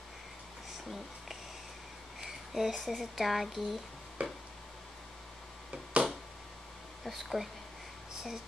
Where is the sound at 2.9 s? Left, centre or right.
Centre.